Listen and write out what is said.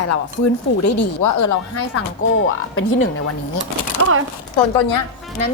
เราอะฟื้นฟูได้ดีว่าเออเราให้ฟังโก้อะเป็นที่หนึ่งในวันนี้ โอเคส่วนตัวเนี้ยแนะ